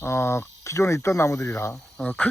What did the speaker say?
기존에 있던 나무들이라.